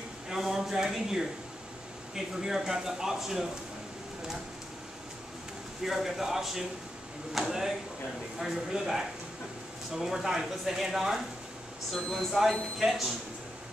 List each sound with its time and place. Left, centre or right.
0.3 s speech: centre
5.9 s speech: centre
11.9 s speech: centre